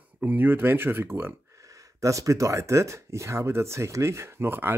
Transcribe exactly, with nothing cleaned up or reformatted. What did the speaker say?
um New Adventure Figuren. Das bedeutet, ich habe tatsächlich noch alle.